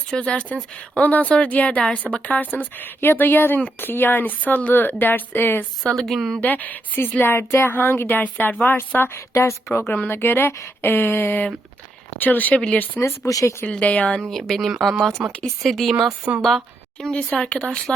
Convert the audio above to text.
Çözersiniz. Ondan sonra diğer derse bakarsınız. Ya da yarınki yani salı gününde sizlerde hangi dersler varsa ders programına göre çalışabilirsiniz. Bu şekilde yani benim anlatmak istediğim aslında. Şimdi ise arkadaşlar.